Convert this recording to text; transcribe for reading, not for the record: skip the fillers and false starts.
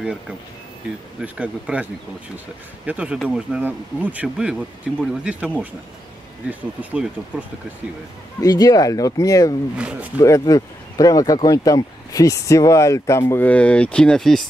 Фейерверком. И, то есть как бы праздник получился. Я тоже думаю, что, наверное, лучше бы, вот тем более вот здесь-то можно. Здесь вот условия тут просто красивые. Идеально. Вот мне это прямо какой-нибудь там фестиваль, там кинофестиваль.